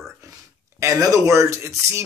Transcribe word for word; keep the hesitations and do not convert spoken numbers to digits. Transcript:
In other words, it seems